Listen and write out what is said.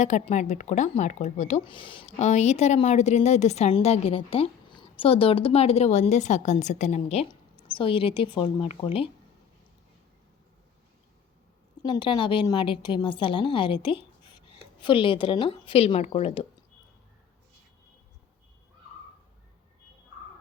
Cut ಮಾಡಿಬಿಟ್ಟು ಕೂಡ ಮಾಡ್ಕೊಳ್ಬೋದು. ಈ ಥರ ಮಾಡೋದ್ರಿಂದ ಇದು ಸಣ್ಣದಾಗಿರುತ್ತೆ. ಸೊ ದೊಡ್ಡದು ಮಾಡಿದರೆ ಒಂದೇ ಸಾಕು ಅನಿಸುತ್ತೆ ನಮಗೆ. ಸೊ ಈ ರೀತಿ ಫೋಲ್ಡ್ ಮಾಡ್ಕೊಳ್ಳಿ. ನಂತರ ನಾವೇನು ಮಾಡಿರ್ತೀವಿ ಮಸಾಲಾನ ಆ ರೀತಿ ಫುಲ್ ಇದ್ರನ್ನು ಫಿಲ್ ಮಾಡ್ಕೊಳ್ಳೋದು.